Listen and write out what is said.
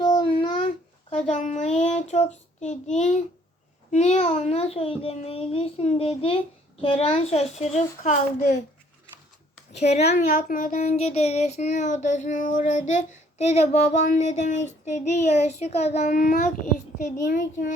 Oğluna kazanmayı çok istediğini ona söylemelisin dedi. Kerem şaşırıp kaldı. Kerem yatmadan önce dedesinin odasına uğradı. Dede, babam ne demek istedi? Yarışı kazanmak istediğimi kime